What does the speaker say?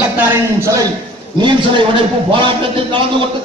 வெள்ளைக்காரனின் சிலை நீர் சிலை உடைப்பு போராட்டத்தில் கலந்து கொண்டு.